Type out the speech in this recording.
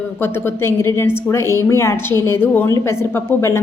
కొత్త కొత్త ఇంగ్రీడియంట్స్ కూడా ఏమీ యాడ్ చేయలేదు. ఓన్లీ పెసరపప్పు బెల్లం.